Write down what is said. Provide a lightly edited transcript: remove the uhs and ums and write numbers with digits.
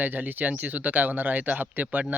नाही झाली त्यांची सुद्धा काय होणार आहे तर हप्ते पडणार.